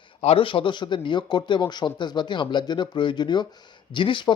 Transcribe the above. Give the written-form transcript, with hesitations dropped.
আরও সদস্যদের নিয়োগ করতে এবং সন্ত্রাসবাদী হামলার জন্য প্রয়োজনীয় জিনিসপত্র।